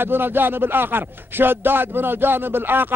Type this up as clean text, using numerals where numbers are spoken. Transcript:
من الجانب الآخر، شداد من الجانب الآخر.